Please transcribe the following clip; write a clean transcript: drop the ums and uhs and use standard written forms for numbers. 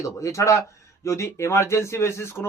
দেবো। এছাড়া যদি এমার্জেন্সি বেসিস কোনো